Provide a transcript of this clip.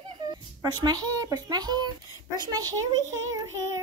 Brush my hair, brush my hair, brush my hairy hair.